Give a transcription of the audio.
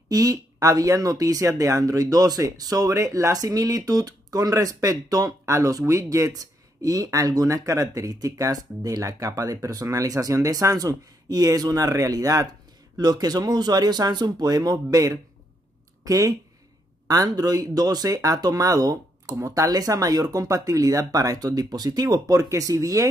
Y había noticias de Android 12 sobre la similitud con respecto a los widgets y algunas características de la capa de personalización de Samsung. Y es una realidad. Los que somos usuarios Samsung podemos ver que Android 12 ha tomado como tal esa mayor compatibilidad para estos dispositivos, porque si bien